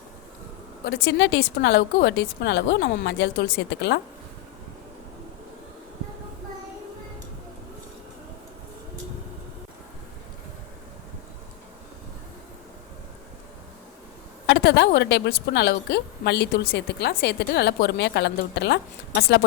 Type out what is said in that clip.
ஒரு சின்ன டீஸ்பூன் அளவுக்கு ஒரு டீஸ்பூன் அளவு நம்ம மஞ்சள் தூள் சேர்த்துக்கலாம். அடுத்ததாக ஒரு டேபிள் ஸ்பூன் அளவுக்கு மல்லித்தூள் சேர்த்துக்கலாம். சேர்த்துட்டு நல்லா பொறுமையாக கலந்து விட்டுறலாம். மசாலா.